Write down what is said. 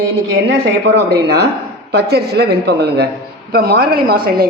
இன்றைக்கி என்ன செய்ய போகிறோம் அப்படின்னா பச்சரிசியில் வெண்பொங்கலுங்க. இப்போ மார்கழி மாதம் இல்லை.